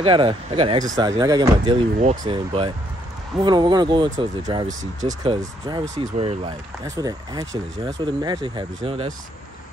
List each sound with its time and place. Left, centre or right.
0.0 s speech: centre